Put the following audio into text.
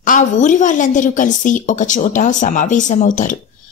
ఆ ఊరి వాళ్ళందరూ కలిసి ఒక చోట సమావేశమవుతారు.